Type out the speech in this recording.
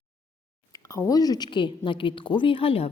А ось жучки на квітковій галявині.